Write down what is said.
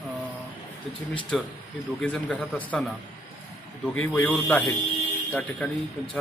त्यांचे मिस्टर हे दोघेजण घरात असताना, दोघेही वयोवृद्ध आहेत, त्या ठिकाणी त्यांच्या.